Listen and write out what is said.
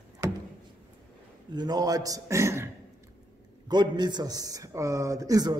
You know what? God meets us, the Israel.